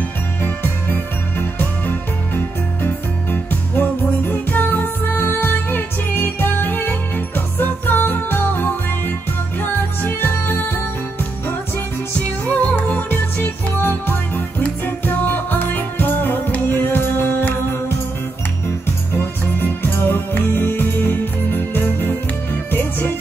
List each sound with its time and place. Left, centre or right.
0.4 s music: left
12.2 s music: left
19.1 s music: left